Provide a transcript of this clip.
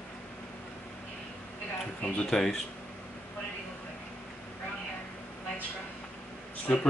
Here comes the taste. What did he look like? Brown hair, light scruff? Still